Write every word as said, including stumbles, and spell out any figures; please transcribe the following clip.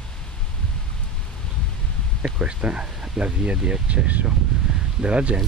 E questa è la via di accesso della gente.